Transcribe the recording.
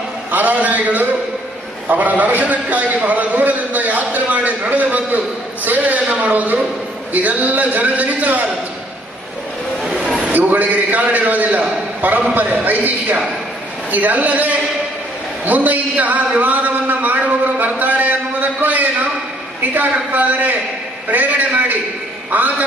ಆರಾಧನೆಗಳು, ಅವರ ದರ್ಶನಕ್ಕಾಗಿ ಬಹಳ ದೂರದಿಂದ ಯಾತ್ರೆ ಮಾಡಿ ನಡೆದು ಬಂದು ಸೇವೆಯನ್ನು ಮಾಡುವುದು, ಇದೆಲ್ಲ ಜನಜನಿತವಾದದ್ದು. ಇವುಗಳಿಗೆ ರೆಕಾರ್ಡ್ ಇರೋದಿಲ್ಲ, ಪರಂಪರೆ, ಐತಿಹ್ಯ. ಇದಲ್ಲದೆ ಮುಂದೆ ಇಂತಹ ವಿವಾದವನ್ನು ಮಾಡುವವರು ಬರ್ತಾರೆ ಅನ್ನುವುದಕ್ಕೋ ಏನೋ ಟೀಕಾಕರ್ತಾದರೆ ಪ್ರೇರಣೆ ಮಾಡಿ ಆ.